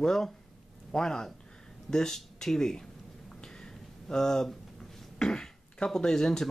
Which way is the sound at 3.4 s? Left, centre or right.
Centre.